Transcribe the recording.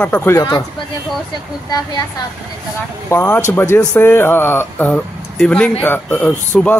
आपका खुल जाता है? 5 बजे भोर से खुलता है भैया, 7 बजे तक, 8 बजे। 5 बजे से इवनिंग सुबह।